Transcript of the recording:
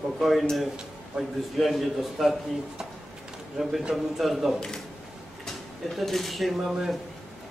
Spokojny, choćby względnie dostatni, żeby to był czas dobry. Niestety dzisiaj mamy